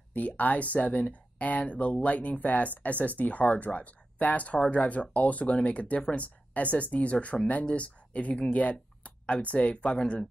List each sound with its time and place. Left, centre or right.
0.1 s speech: left